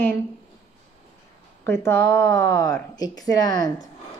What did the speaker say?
قطار. Excellent.